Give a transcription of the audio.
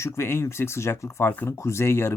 Düşük ve en yüksek sıcaklık farkının kuzey yarım